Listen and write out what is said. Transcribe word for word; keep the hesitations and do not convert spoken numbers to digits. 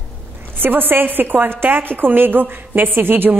Se você ficou até aqui comigo nesse vídeo.